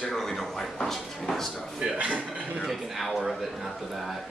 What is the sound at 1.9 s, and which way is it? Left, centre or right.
Speech, right.